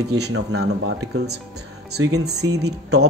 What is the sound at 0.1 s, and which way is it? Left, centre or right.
Speech, right.